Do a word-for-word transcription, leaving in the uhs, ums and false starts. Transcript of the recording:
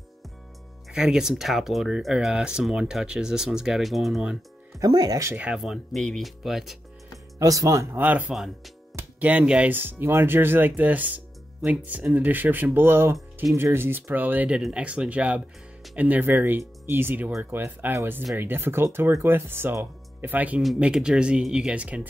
I gotta get some top loader or uh, some one touches. This one's gotta go in one. I might actually have one, maybe, but that was fun. A lot of fun. Again, guys, you want a jersey like this? Links in the description below. Team Jerseys Pro. They did an excellent job, and they're very easy to work with. I was very difficult to work with, so if I can make a jersey, you guys can.